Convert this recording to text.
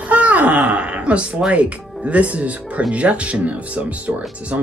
Almost like this is projection of some sort. It's almost